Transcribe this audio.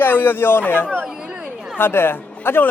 ကြိုက်ပြောနေ ရွေးလွေနေရ ဟုတ်တယ်အဲကြောင့်။